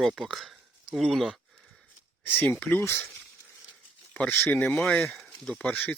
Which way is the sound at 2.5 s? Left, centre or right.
Left.